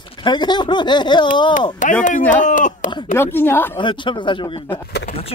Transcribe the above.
가위바위보로 해요. 몇 기냐? 몇 기냐? 1145개입니다.